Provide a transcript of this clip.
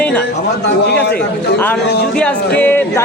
না, ঠিক আছে। আর যদি আজকে।